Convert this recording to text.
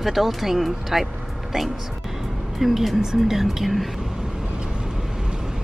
Adulting type things. I'm getting some Dunkin'.